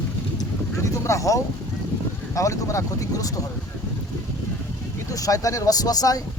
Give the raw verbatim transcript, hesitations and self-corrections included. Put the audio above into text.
যদি তোমরা হও তাহলে তোমরা ক্ষতিগ্রস্ত হবে। কিন্তু শয়তানের ওয়াসওয়াসায়।